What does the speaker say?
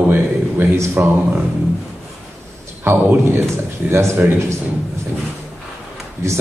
Where he's from, and how old he is, actually. That's very interesting, I think. Because